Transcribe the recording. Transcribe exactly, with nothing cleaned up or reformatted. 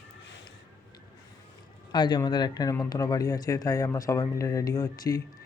আজ আমাদের একটা নেমন্তন্ন বাড়ি আছে, তাই আমরা সবাই মিলে রেডি হচ্ছি।